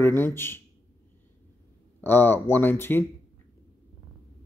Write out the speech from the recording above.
Inch, 119.